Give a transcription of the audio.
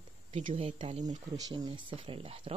فيديوهات تعليم الكروشيه من الصفر للاحتراف.